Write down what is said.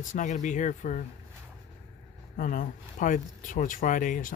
It's not going to be here for, I don't know, probably towards Friday or something.